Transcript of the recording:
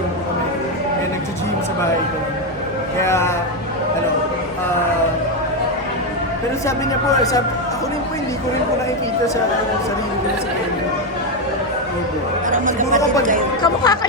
Po kami. Kaya nag-gym sa bahay ko. Kaya, ano, pero sabi niya po, ako rin po, hindi ko rin po nakikita sa sarili ko na si Kenny. Opo. Parang magkapatid Siguro kapag kayo. Kamukha.